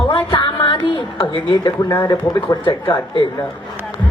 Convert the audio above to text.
ไล่ตามมาดิ เอาอย่างนี้เดี๋ยวคุณนาเดี๋ยวผมเป็นคนจัดการเองนะ